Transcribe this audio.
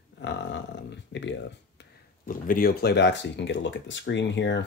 Maybe a little video playback so you can get a look at the screen here.